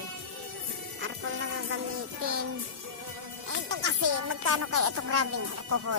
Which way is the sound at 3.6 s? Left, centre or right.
Right.